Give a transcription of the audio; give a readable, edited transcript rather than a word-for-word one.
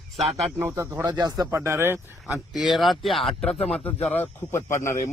7, 8, 9चा थोडा जास्त पडणार आहे आणि 13 ते 18चा मात्र जरा खूपच पडणार आहे.